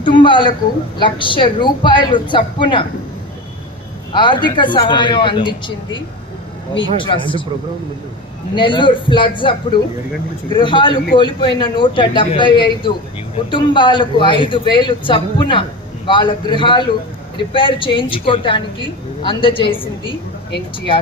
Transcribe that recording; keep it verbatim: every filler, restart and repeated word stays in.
కుటుంబాలకు లక్ష రూపాయలు చప్పున ఆర్థిక సహాయం అందించింది మీ ట్రస్ట్. నెల్లూరు ఫ్లడ్స్ అప్పుడు గృహాలు కోల్పోయిన నూట డెబ్బై ఐదు కుటుంబాలకు ఐదు వేలు చప్పున వాళ్ళ గృహాలు రిపేర్ చేయించుకోవటానికి అందజేసింది ఎన్టీఆర్.